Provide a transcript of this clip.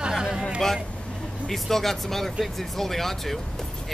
But he's still got some other things that he's holding on to.